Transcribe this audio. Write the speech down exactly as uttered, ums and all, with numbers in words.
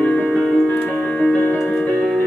(no speech)